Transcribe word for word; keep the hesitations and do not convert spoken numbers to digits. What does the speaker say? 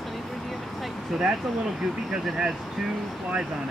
So that's a little goofy because it has two flies on it.